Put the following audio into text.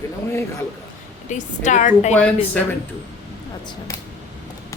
অনেক হালকা। এটা স্টার। 2.72। আচ্ছা।